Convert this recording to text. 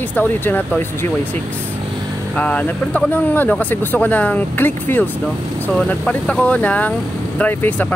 Na original to is GY6. Nagpalit ako ng ano kasi gusto ko ng click feels, no. So nagpalit ako ng dry face na.